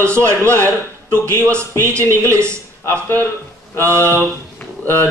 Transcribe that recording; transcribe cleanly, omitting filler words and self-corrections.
Also admire to give a speech in English after.